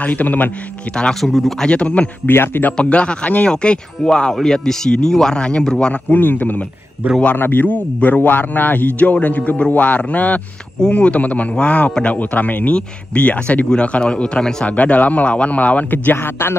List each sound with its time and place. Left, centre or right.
0.0 s a man's voice: left
1.2 s speech: centre
1.6 s speech: left
2.2 s a man's voice: left
2.8 s speech: left
6.1 s a man's voice: left
7.0 s a man's voice: right
7.3 s a man's voice: left
13.7 s speech: left
14.8 s speech: left
16.1 s a man's voice: left